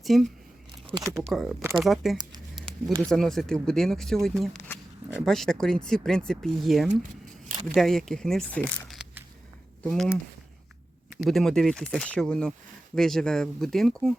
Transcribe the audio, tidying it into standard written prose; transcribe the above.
Хочу показати, буду заносити в будинок сьогодні. Бачите, корінці, в принципі, є, в деяких, не всіх. Тому будемо дивитися, що воно виживе в будинку.